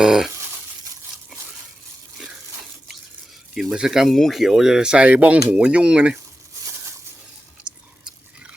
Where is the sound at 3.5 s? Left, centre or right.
Centre.